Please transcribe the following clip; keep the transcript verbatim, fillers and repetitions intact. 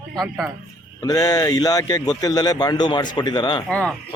ಅಂತ. ಅಂದ್ರೆ ಇಲಾಖೆ ಗೊತ್ತಿಲ್ದಲೆ ಬಾಂಡು ಮಾಡಿಸ್ಕೊಟ್ಟಿದಾರಾ? ಹಾಂ.